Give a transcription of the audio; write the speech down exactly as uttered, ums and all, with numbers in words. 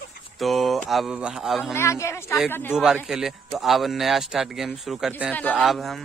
तो अब अब हम एक दो बार खेले, तो अब नया स्टार्ट गेम शुरू करते हैं। तो अब हम।